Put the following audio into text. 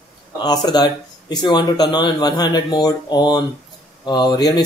After that, if you want to turn on one-handed mode on Realme